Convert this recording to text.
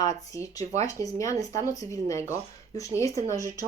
Czy właśnie zmiany stanu cywilnego, już nie jestem narzeczoną.